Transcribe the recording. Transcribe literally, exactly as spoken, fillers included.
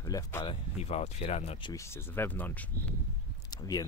Wlew paliwa otwierany oczywiście z wewnątrz, więc